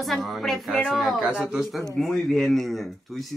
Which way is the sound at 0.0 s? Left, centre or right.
Centre.